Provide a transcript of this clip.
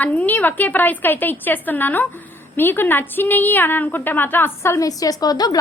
అన్నీ ఒకే ప్రైస్కి అయితే ఇచ్చేస్తున్నాను. మీకు నచ్చినాయి అని అనుకుంటే మాత్రం అస్సలు మిస్ చేసుకోవద్దు.